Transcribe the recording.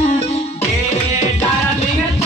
A darling.